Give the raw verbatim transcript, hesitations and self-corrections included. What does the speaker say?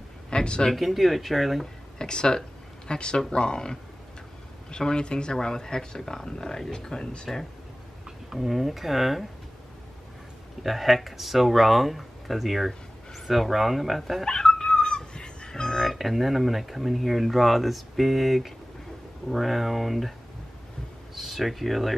Hexa. You can do it, Charlie. Hexa. Hexa wrong. There's so many things that rhyme with hexagon that I just couldn't say. Okay. The heck so wrong, because you're so wrong about that. Alright, and then I'm gonna come in here and draw this big, round, circular.